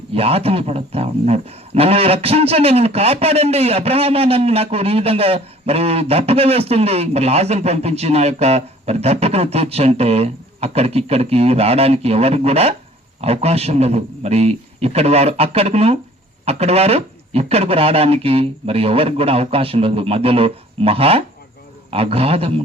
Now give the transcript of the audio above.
యాతన పడుతా ఉన్నాడు. నన్ను రక్షించండి, నన్ను కాపాడండి, అబ్రహామా నన్ను నాకు ఈ విధంగా మరి దప్పిక వేస్తుంది, మరి లాజర్ను పంపించి నా యొక్క మరి దప్పికను తీర్చంటే అక్కడికి ఇక్కడికి రావడానికి ఎవరికి కూడా అవకాశం లేదు. మరి ఇక్కడ వారు అక్కడికును, అక్కడి వారు ఇక్కడికి రావడానికి మరి ఎవరికి కూడా అవకాశం లేదు. మధ్యలో మహా అగాధం.